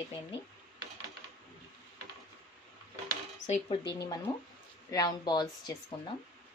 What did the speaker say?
అయిపోయింది. సో ఇప్పుడు దీన్ని మనము రౌండ్ బాల్స్ చేసుకుందాం.